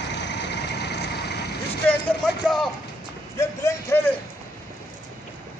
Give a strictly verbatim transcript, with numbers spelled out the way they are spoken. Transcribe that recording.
इसके अंदर मत जाओ, ये ब्लैंक थैले।